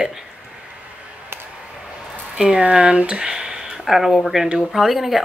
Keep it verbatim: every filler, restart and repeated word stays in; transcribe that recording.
And I don't know what we're gonna do. We're probably gonna get